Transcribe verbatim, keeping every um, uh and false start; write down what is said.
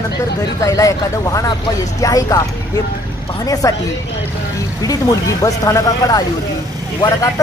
नंतर घरी जायला एखादं वाहन अथवा एस टी आहे का हे पाहण्यासाठी ती पीडित मुलगी बस स्थानकाकडे आली होती. वर्गात.